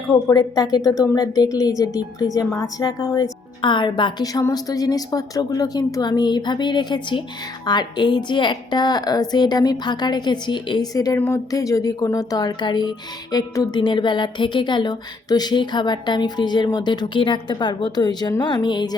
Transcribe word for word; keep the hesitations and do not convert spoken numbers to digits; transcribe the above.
দেখো, ওপরের তাকে তো তোমরা দেখলেই যে ডিপ ফ্রিজে মাছ রাখা হয়েছে, আর বাকি সমস্ত জিনিসপত্রগুলো কিন্তু আমি এইভাবেই রেখেছি। আর এই যে একটা শেড আমি ফাঁকা রেখেছি, এই শেডের মধ্যে যদি কোনো তরকারি একটু দিনের বেলা থেকে গেল, তো সেই খাবারটা আমি ফ্রিজের মধ্যে ঢুকিয়ে রাখতে পারবো। তো ওই জন্য আমি এই।